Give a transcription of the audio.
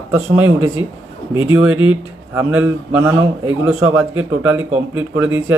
7টার সময় উঠেছি। Video edit, thumbnail বানানো, এগুলো সব আজকে টোটালি কমপ্লিট করে দিয়েছি।